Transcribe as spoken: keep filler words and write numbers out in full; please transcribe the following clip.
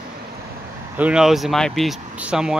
Who knows, it might be somewhere.